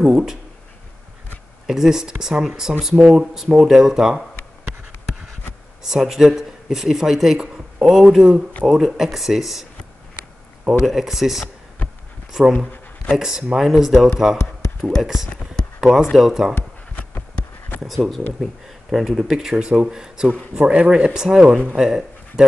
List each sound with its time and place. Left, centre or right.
0.0 s speech: centre
1.7 s speech: centre
5.9 s speech: centre
10.6 s speech: centre
10.9 s speech: centre
17.8 s speech: centre
19.5 s speech: right